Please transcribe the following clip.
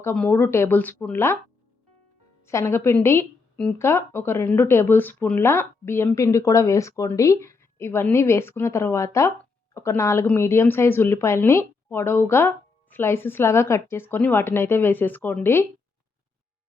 ఒక 3 టేబుల్ స్పూన్ల శనగపిండి, ఇంకా ఒక 2 టేబుల్ స్పూన్ల బియ్యం పిండి కూడా వేసుకోండి. ఇవన్నీ వేసుకున్న తర్వాత ఒక 4 మీడియం సైజ్ ఉల్లిపాయలని పొడవుగా స్లైసెస్ లాగా కట్ చేసుకొని వాటిని అయితే వేసేసుకోండి.